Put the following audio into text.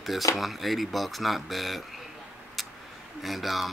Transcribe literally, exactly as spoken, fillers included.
This one, eighty bucks, not bad. And um,